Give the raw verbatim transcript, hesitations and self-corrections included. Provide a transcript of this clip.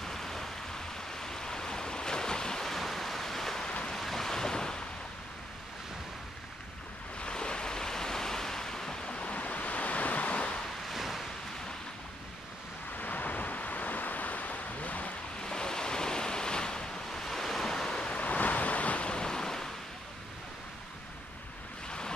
(no speech)